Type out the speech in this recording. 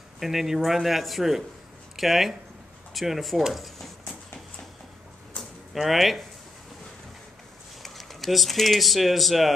And then you run that through, okay? 2 1/4. All right. This piece is